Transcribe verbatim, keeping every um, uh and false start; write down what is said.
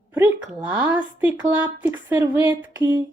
Прикласти клаптик серветки.